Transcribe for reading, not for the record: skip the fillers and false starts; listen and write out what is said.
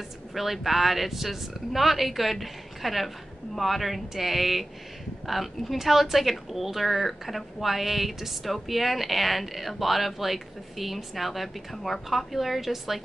It's really bad. It's just not a good kind of modern day. You can tell it's like an older kind of YA dystopian, and a lot of like the themes now that have become more popular just like